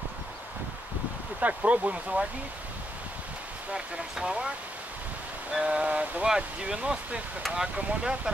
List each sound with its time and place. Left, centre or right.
1.4 s speech: right
3.7 s speech: centre
5.5 s speech: right